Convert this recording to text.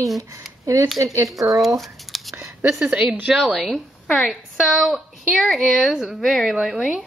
It is an It Girl. This is a jelly. All right, so here is, very lightly,